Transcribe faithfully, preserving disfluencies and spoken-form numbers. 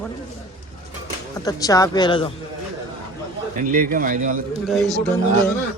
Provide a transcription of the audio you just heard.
आता चहा प्यायला जाऊ. गाईस, गंध आहे.